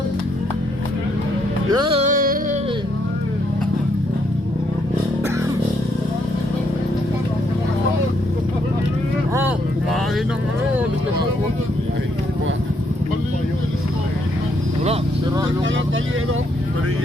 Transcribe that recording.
Yay! Ah, kumain ng ano, likabok. Ay, wala, sira yung Bali, ano?